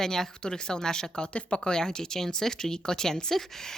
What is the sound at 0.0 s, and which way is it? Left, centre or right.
A woman's voice, centre.